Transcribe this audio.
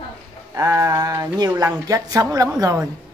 Nhiều lần chết sống lắm rồi.